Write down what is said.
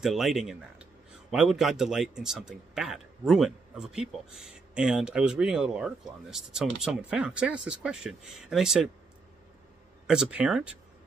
Delighting in that? Why would God delight in something bad, ruin of a people? And I was reading a little article on this that someone found, because I asked this question, and they said, as a parent,